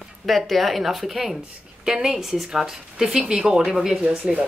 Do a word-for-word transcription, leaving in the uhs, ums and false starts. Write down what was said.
Hvad det er, en afrikansk, ghanesisk ret. Det fik vi i går, det var virkelig også lækkert.